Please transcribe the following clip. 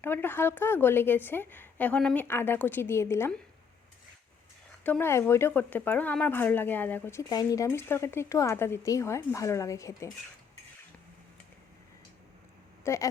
টমেটোটা হালকা গলে গেছে, এখন আমি আদা কুচি দিয়ে দিলাম। তোমরা অ্যাভয়েডও করতে পারো, আমার ভালো লাগে আদা কুচি, তাই নিরামিষ তরকারিতে একটু আদা দিতেই হয়, ভালো লাগে খেতে। তো।